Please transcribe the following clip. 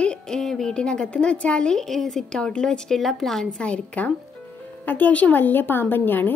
വീട്ടിനകത്തെന്ന് വെച്ചാൽ സിറ്റ് ഔട്ടിൽ വെച്ചിട്ടുള്ള പ്ലാന്റ്സ് ആയിരിക്കാം. അത്യാവശ്യം വലിയ പാമ്പ് തന്നെയാണ്.